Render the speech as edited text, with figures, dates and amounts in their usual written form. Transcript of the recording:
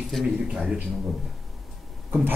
때문에 이렇게 알려주는 겁니다. 그럼.